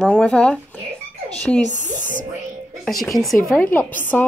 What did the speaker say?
Wrong with her. She's, as you can see, very lopsided.